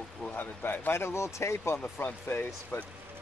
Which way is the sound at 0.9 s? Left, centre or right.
Left.